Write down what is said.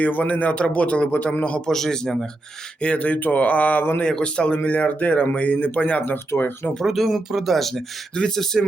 Вони не отработали, бо там много пожизненных. І это, і то. А вони якось стали мільярдерами, і непонятно, хто їх. Ну, продажні. Дивіться, все.